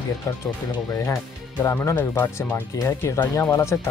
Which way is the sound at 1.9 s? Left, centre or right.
Left.